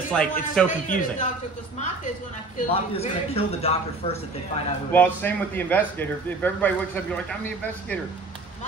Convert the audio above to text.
Like, it's so confusing. Doctor, because Mafia's gonna kill Mafia's gonna kill the doctor first if they find out who it is. Well, same with the investigator. If everybody wakes up, you're like, I'm the investigator.